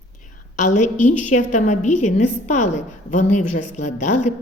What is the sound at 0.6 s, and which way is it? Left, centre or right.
A woman's voice, left.